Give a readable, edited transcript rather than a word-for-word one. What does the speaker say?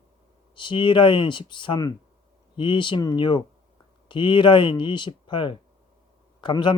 C라인 13, 26, D라인 28. 감사합니다.